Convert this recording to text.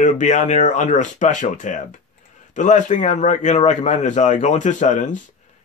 It'll be on there under a special tab. The last thing I'm going to recommend is go into settings.